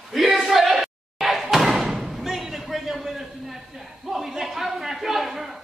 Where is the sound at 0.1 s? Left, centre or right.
Centre.